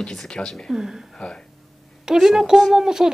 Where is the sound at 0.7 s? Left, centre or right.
Centre.